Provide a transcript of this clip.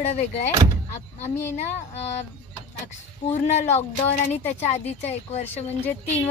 वेगळं आहे. आम्ही आहे ना पूर्ण लॉकडाऊन आणि त्याच्या आधीचं एक वर्ष म्हणजे 3.